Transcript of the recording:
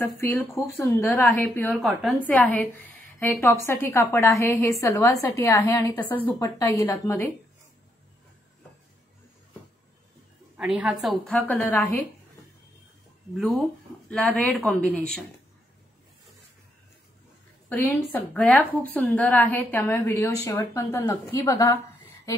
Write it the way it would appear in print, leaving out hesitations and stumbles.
Feel खूप सुंदर आहे, प्युअर कॉटनचे आहेत. हे टॉपसाठी कापड आहे, हे सलवारसाठी आहे आणि तसंच दुपट्टा येईल आतमध्ये. आणि हा चौथा कलर आहे, ब्लू ला red combination. Print सगळ्या खूप सुंदर आहेत, त्यामुळे व्हिडिओ शेवटपर्यंत नक्की बघा. हे.